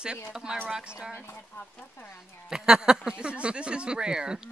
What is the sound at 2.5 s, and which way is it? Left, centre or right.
Speech, centre.